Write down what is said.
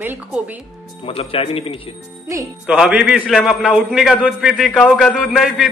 Milk को भी। तो मतलब चाय भी नहीं पीनी चाहिए? नहीं। तो हबीबी इसलिए हम अपना ऊँटनी का दूध पीती, काऊ का दूध नहीं पीती।